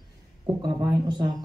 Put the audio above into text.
Kuka vain osaa.